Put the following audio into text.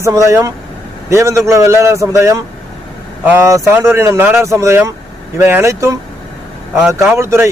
சமுதாயம், தேவேந்திர குல வெள்ளாளர் சமுதாயம், சான்றோர் இனம் நாடார் சமுதாயம், இவை அனைத்தும் காவல்துறை.